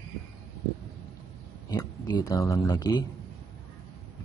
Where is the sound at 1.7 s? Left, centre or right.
Centre.